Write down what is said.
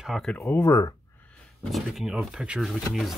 Talk it over. Speaking of pictures, we can use